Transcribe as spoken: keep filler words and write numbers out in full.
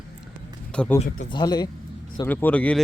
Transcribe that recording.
तर बघू शकता, झालंय, सगळे पोरं गेले.